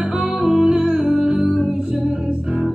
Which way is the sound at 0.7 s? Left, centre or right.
Right.